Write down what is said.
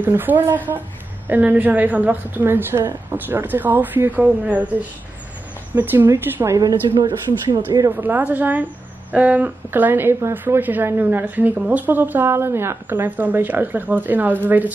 Kunnen voorleggen. En nu zijn we even aan het wachten op de mensen, want ze zouden tegen 3:30 komen. Nou, dat is met 10 minuutjes, maar je weet natuurlijk nooit of ze misschien wat eerder of wat later zijn. Carlijn, April en Floortje zijn nu naar de kliniek om een hotspot op te halen. Nou ja, Carlijn heeft al een beetje uitgelegd wat het inhoudt. We weten het.